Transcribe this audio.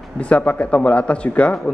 Bisa pakai tombol atas juga.